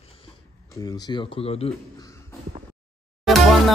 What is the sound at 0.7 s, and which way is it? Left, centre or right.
A man's voice, centre.